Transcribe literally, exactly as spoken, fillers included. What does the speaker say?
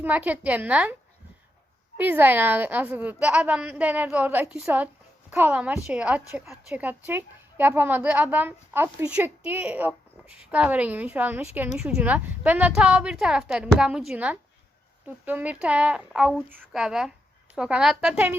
Maketlerinden biz de inandık nasıl tuttu. Adam denerdi orada iki saat kalamar şeyi at çek at çek at çek. Yapamadı. Adam at bir çekti. Yok kahverengiymiş almış gelmiş ucuna. Ben de ta bir taraftaydım gamıcıyla. Tuttum bir tane avuç kadar. Sokan hatta temiz.